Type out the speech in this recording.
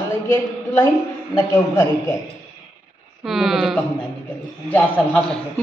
ले गए दुल्हन न केहू घरे गए। कहूँ ना निकले जा सब हंसत।